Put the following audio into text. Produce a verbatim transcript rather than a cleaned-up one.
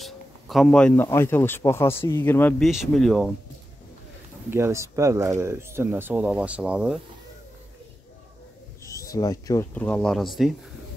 Kombaynni aytilish bahosi yigirma besh million. Kelishib beriladi, ustida savdolashiladi. Sizlar ko'rib turganlaringizdek.